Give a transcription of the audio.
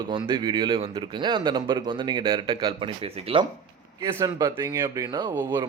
வந்து வீடியோவிலே வந்திருக்குங்க. அந்த நம்பருக்கு வந்து நீங்கள் டைரெக்டாக கால் பண்ணி பேசிக்கலாம். லொக்கேஷன் பார்த்தீங்க அப்படின்னா ஒவ்வொரு